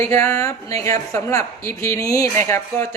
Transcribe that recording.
ดีครับนะครับสำหรับ EP นี้นะครับก็จะ